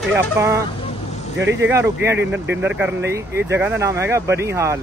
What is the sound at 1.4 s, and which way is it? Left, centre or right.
Speech, right.